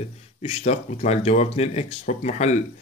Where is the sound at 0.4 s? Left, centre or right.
Left.